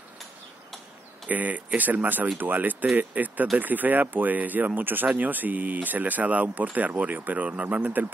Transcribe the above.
Es el más habitual. Estas del Cyphea pues llevan muchos años y se les ha dado un porte arbóreo, pero normalmente el